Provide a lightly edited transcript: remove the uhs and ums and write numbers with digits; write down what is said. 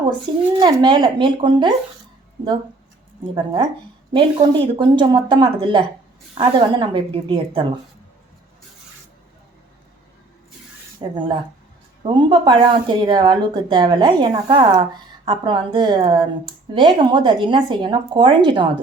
ஒரு சின்ன மேலே மேற்கொண்டு இதோ இங்கே பாருங்கள், மேற்கொண்டு இது கொஞ்சம் மொத்தமாகுது இல்லை, அதை வந்து நம்ம இப்படி இப்படி எடுத்துடலாம். சரிங்களா? ரொம்ப பழம் தெரிகிற அளவுக்கு தேவையில்லை. ஏன்னாக்கா அப்புறம் வந்து வேகும் போது அது என்ன செய்யணும்னா குழஞ்சிடும் அது.